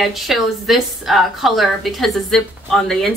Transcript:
I chose this color because the zip on the